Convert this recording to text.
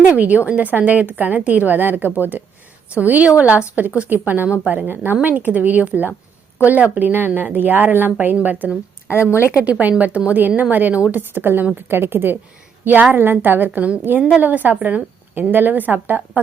இந்த வீடியோ இந்த சந்தேகத்துக்கான தீர்வாக தான் இருக்க போகுது. ஸோ வீடியோவை லாஸ்ட் வரைக்கும் ஸ்கிப் பண்ணாமல் பாருங்கள். நம்ம இன்றைக்கி இந்த வீடியோ ஃபுல்லாக கொள்ளு அப்படின்னா என்ன, அதை யாரெல்லாம் பயன்படுத்தணும், அதை முளைக்கட்டி பயன்படுத்தும் போது என்ன மாதிரியான ஊட்டச்சத்துக்கள் நமக்கு கிடைக்குது, யாரெல்லாம் தவிர்க்கணும், எந்த அளவு சாப்பிடணும், எந்த அளவு சாப்பிட்டா